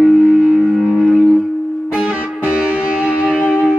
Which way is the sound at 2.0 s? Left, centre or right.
Right.